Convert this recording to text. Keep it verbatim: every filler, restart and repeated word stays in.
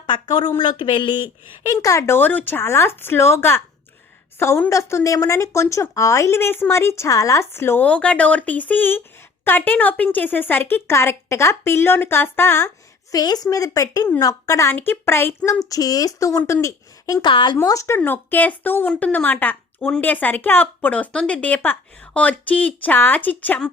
పక్క రూమ్లోకి వెళ్ళి ఇంకా డోరు చాలా స్లోగా సౌండ్ వస్తుందేమోనని కొంచెం ఆయిల్ వేసి మరీ చాలా స్లోగా డోర్ తీసి కర్టెన్ ఓపెన్ చేసేసరికి కరెక్ట్గా పిల్లోని కాస్త ఫేస్ మీద పెట్టి నొక్కడానికి ప్రయత్నం చేస్తూ ఉంటుంది. ఇంకా ఆల్మోస్ట్ నొక్కేస్తూ ఉంటుందన్నమాట. ఉండేసరికి అప్పుడు వస్తుంది దీప, వచ్చి చాచి చెంప.